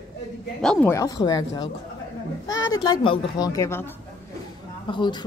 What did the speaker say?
Wel mooi afgewerkt ook. Nou, dit lijkt me ook nog wel een keer wat. Maar goed,